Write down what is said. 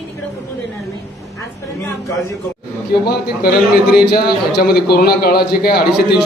तिकडे फुटू देणार नाही आजपर्यंत. तुम्ही काळजी करू किंवा ते करण मेत्रेच्या ह्याच्यामध्ये कोरोना काळात जे काही 250-300.